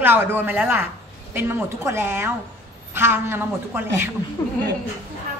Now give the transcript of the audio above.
เราอะโดนมาแล้วล่ะ เป็นมาหมดทุกคนแล้ว พังอะมาหมดทุกคนแล้ว ครูคะ